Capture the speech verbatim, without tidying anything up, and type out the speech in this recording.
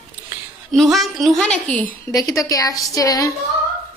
নুহা, নুহা নাকি? দেখি তো কে আসছে।